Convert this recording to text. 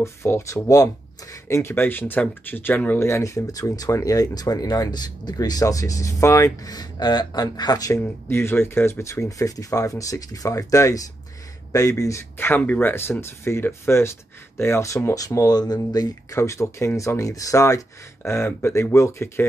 of 4 to 1. Incubation temperatures generally anything between 28 and 29 degrees Celsius is fine, and hatching usually occurs between 55 and 65 days. Babies can be reticent to feed at first. They are somewhat smaller than the coastal kings on either side, but they will kick in.